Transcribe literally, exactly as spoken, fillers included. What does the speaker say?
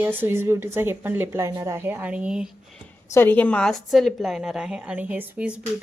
Swiss ब्युटीचं हे पण lip liner आहे आणि सॉरी, हे मास्कचं लिप लायनर आहे आणि हे स्विस ब्युटी.